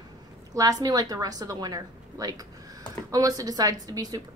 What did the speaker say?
Last me like the rest of the winter. Like, unless it decides to be super